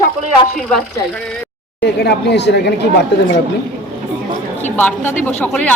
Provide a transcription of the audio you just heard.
সকলের আশীর্বাদ চাই। এখানে আপনি এসেছেন, এখানে কি বার্তা দেবেন আপনি? কি বার্তা দেবো? সকলের।